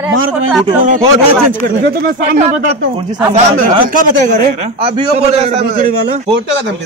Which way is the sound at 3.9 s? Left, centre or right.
Right.